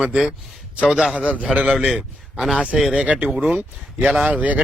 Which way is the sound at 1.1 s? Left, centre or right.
Right.